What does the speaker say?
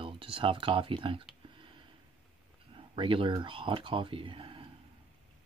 Just have coffee, thanks. Regular hot coffee.